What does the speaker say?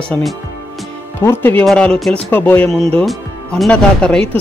కోసమే. పూర్తి వివరాలు తెలుసుకోబోయే ముందు అన్నదాత రైతు.